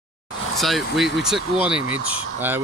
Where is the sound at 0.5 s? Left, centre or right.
Centre.